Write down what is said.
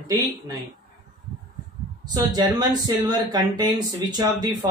29. So German silver contains which of the